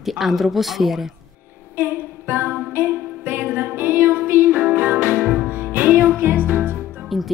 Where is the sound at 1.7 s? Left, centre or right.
Right.